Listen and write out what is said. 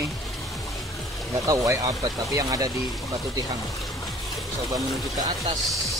Nggak tahu apa, tapi yang ada di Batu Tihang. Coba menuju ke atas.